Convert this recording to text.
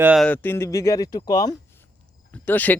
3 বিঘার একটু কম। তো সে।